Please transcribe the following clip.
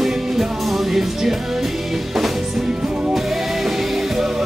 Wind on his journey, sweep away.